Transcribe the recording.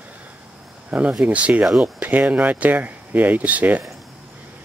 I don't know if you can see that little pin right there. Yeah, you can see it.